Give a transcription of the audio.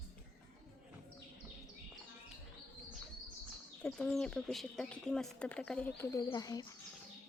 तर तुम्ही हे बघू शकता किती मस्त प्रकारे हे केलेले आहे.